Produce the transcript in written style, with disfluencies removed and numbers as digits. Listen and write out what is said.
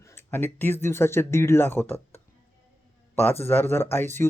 आणि 30 दिवसाचे 1.5 लाख होतात. 5,000 जर ICU.